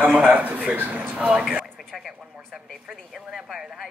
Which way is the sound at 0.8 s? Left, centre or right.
Right.